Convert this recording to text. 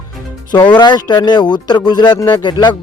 સૌરાષ્ટ્ર અને ઉત્તર ગુજરાતના કેટલાક.